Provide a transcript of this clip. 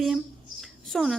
Sonra.